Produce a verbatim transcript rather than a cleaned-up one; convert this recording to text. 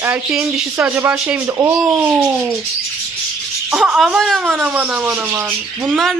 Erkeğin dişisi acaba şey miydi? Oo! Aha, aman aman aman aman aman. Bunlar.